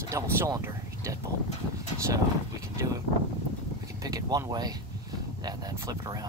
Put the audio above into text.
A double cylinder deadbolt, so we can do it. We can pick it one way and then flip it around.